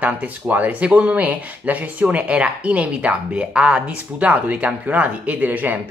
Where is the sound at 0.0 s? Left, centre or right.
Right.